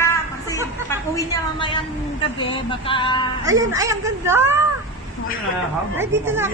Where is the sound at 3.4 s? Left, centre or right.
Centre.